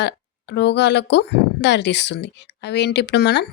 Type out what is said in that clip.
రోగాలకు దారితీస్తుంది. అవేంటి ఇప్పుడు మనం.